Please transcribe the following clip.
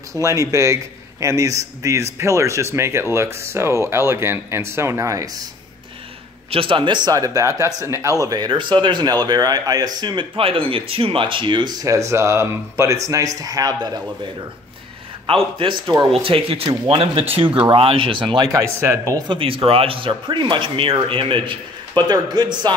Plenty big, and these pillars just make it look so elegant and so nice. Just on this side of that, that's an elevator. So there's an elevator. I assume it probably doesn't get too much use, but it's nice to have that elevator. Out this door will take you to one of the two garages, and like I said, both of these garages are pretty much mirror image, but they're good size.